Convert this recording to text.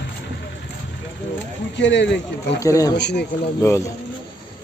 Pul kerak lekin. Pul kerakmi? Mashina qilaman. Bo'ldi.